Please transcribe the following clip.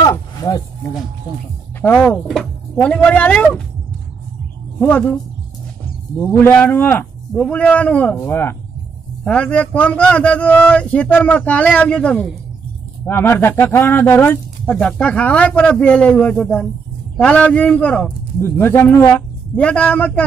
બસ. હો, કોની કોની આલ્યું? શું હતું? ડોબું લેવાનું. હા, ડોબું લેવાનું. હો, હા, તો એક કામ કરો, તો ખેતરમાં કાલે આવજો તમે. અમારે ધક્કા ખાવાના દરરોજ? ધક્કા ખાવાય પર બે લેવી હોય તો તને કાલે આવજો, એમ કરો. દૂધમાં ચમનું? બે ટાઈમ જ.